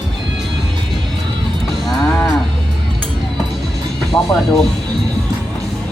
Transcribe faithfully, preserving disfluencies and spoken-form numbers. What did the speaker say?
อ่า ลองเปิดดู